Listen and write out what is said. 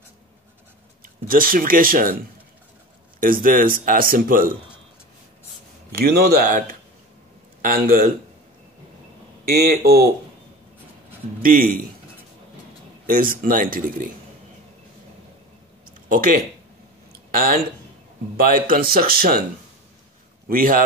Justification is this as simple. You know that angle AOD is 90 degree. Okay, and by construction we have